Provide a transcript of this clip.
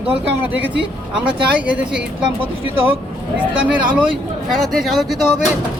দলকে আমরা দেখেছি। আমরা চাই এদেশে ইসলাম প্রতিষ্ঠিত হোক, ইসলামের আলোয় সারা দেশ আলোকিত হবে।